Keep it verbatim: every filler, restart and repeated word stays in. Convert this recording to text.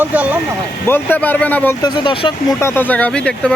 বলতে পারলাম না ভাই। বলতে পারবে না বলতেছে দর্শক, মোটা তাজা গাভী দেখতে।